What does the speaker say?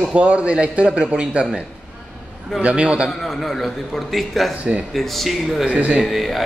Jugador de la historia, pero por internet. No, lo mismo no, los deportistas del siglo de